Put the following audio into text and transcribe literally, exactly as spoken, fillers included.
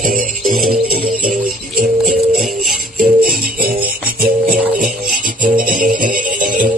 (no speech)